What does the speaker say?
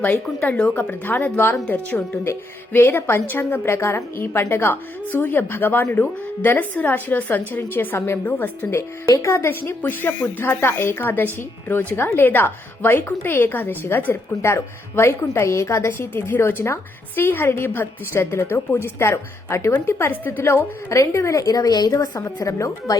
వైకుంఠ లోక ప్రధాన ద్వారం తెరిచి ఉంటుంది. వేద పంచాంగం ప్రకారం ఈ పండగ సూర్య భగవానుడు ధనస్సు రాశిలో సంచరించే సమయంలో వస్తుంది. ఏకాదశిని పుష్యపుత్రదా ఏకాదశి రోజుగా లేదా వైకుంఠ ఏకాదశిగా జరుపుకుంటారు. వైకుంఠ ఏకాదశి తిథి రోజున శ్రీహరిని భక్తి శ్రద్ధలతో పూజిస్తారు. అటువంటి పరిస్థితిలో 2025వ సంవత్సరంలో.